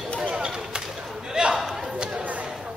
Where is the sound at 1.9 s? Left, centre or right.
Right.